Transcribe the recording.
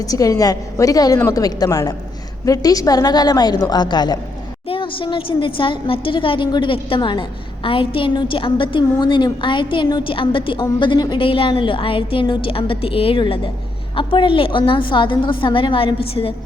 കഴിഞ്ഞാൽ ഒരു കാര്യം നമുക്ക് വ്യക്തമാണ്. ബ്രിട്ടീഷ് ഭരണകാലമായിരുന്നു ആ കാലം. ഇതേ വർഷങ്ങൾ ചിന്തിച്ചാൽ മറ്റൊരു കാര്യം കൂടി വ്യക്തമാണ്. 1853-നും 1859-നും ഇടയിലാണല്ലോ 1857 ഉള്ളത്. അപ്പോഴല്ലേ ഒന്നാം സ്വാതന്ത്ര്യ സമരം ആരംഭിച്ചത്.